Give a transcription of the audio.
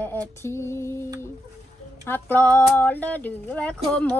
ထံ အကျီလၢဒုးဝဲခိၣ်မိ